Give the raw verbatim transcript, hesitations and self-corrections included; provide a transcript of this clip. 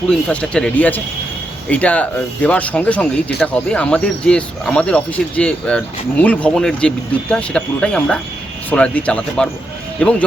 পুরো infrastructure ready আছে। এইটা আহ, দেওয়ার সঙ্গে সঙ্গেই যেটা হবে, আমাদের যে আমাদের অফিসের যে আহ, মূল ভবনের যে বিদ্যুৎটা, সেটা পুরোটাই আমরা সোলার দিয়ে চালাতে পারবো এবং।